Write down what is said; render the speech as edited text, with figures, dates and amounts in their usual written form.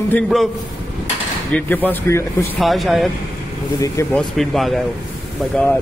Something bro. Gate के पास कुछ था शायद, मुझे देख के बहुत स्पीड भागा है वो। My God.